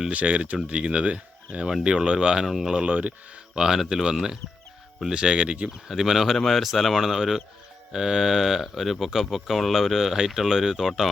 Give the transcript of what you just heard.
പുല്ല് ശേഖരിച്ചുകൊണ്ടിരിക്കുന്നത്. വണ്ടിയുള്ളവർ, വാഹനങ്ങളുള്ളവർ വാഹനത്തിൽ വന്ന് പുല്ല് ശേഖരിക്കും. അതിമനോഹരമായ ഒരു സ്ഥലമാണ്. ഒരു പൊക്കമുള്ള ഒരു ഹൈറ്റുള്ള ഒരു തോട്ടമാണ്.